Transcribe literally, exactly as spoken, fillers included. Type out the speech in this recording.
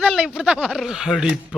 இப்படிதான் வரும். அடி.